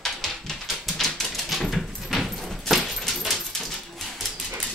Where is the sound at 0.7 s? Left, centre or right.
Centre.